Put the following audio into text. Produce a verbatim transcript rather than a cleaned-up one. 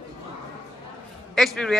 Experience.